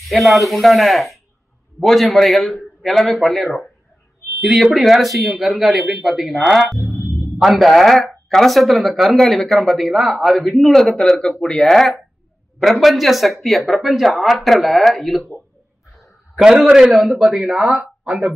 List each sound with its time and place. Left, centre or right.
0.1 s speech: centre
16.0 s a sound: centre
16.9 s speech: centre
17.7 s speech: centre